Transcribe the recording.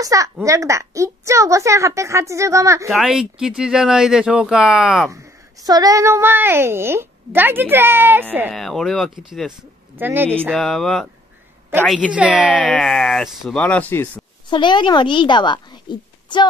した。じゃなくて、1兆5885万。大吉じゃないでしょうか。それの前に、大吉です。俺は吉です。残念でした。リーダーは大吉です。素晴らしいです。それよりもリーダーは、1兆